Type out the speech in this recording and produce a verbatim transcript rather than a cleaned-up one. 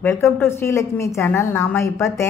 Welcome to Srilakshmi channel. நாம் இப்போ.